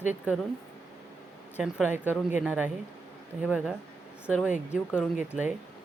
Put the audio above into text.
करून छान फ्राय करून घेणार आहे. तर हे बघा, सर्व एकजीव करून घेतलं आहे.